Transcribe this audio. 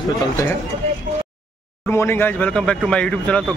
तो चलते हैं। Good morning guys, welcome back to my YouTube channel. तो।